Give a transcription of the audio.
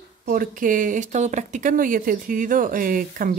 Porque he estado practicando y he decidido cambiar.